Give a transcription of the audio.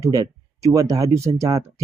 आठवड्यात किंवा 10 दिवसांच्या आत.